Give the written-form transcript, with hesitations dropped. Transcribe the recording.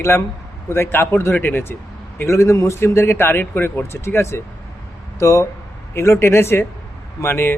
দেখলাম কোথায় কাপড় ধরে টেনেছে। এগুলো কিন্তু মুসলিমদেরকে টার্গেট করে করছে, ঠিক আছে? তো এগুলো টেনেছে, মানে।